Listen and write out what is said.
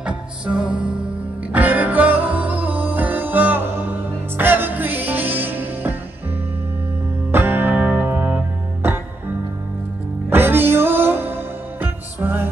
So you never grow old, it's evergreen. Baby, your smile.